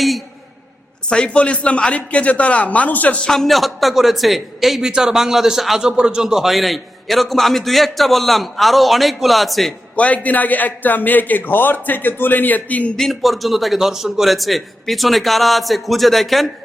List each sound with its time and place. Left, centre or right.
1.1 s a man's voice: centre
3.2 s a man's voice: centre
9.9 s a man's voice: left
13.0 s a man's voice: centre